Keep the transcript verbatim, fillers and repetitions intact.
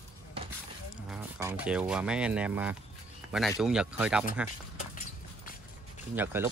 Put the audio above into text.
Đó, còn chiều mấy anh em bữa nay chủ nhật hơi đông ha. Chủ nhật thì lúc.